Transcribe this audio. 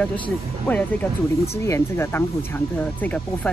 就是为了这个祖灵之眼这个挡土墙的这个部分。